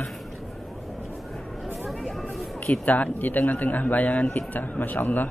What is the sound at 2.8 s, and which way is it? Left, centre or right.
A man's voice, left.